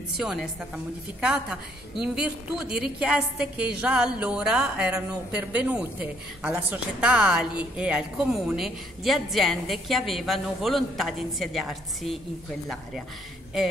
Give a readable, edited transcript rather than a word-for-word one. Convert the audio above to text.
È stata modificata in virtù di richieste che già allora erano pervenute alla società Ali e al comune di aziende che avevano volontà di insediarsi in quell'area.